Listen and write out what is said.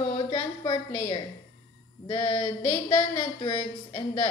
So, transport layer. The data networks and the